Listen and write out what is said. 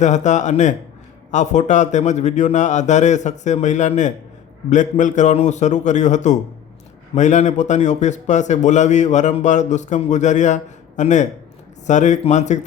હતા અને આ ફોટા તેમજ વિડીયોના આધારે શખ્સે મહિલાને બ્લેકમેલ કરવાનું શરૂ કર્યું હતું. મહિલાને પોતાની ઓફિસ પાસે બોલાવી વારંવાર દુષ્કર્મ ગુજાર્યા અને શારીરિક, માનસિક.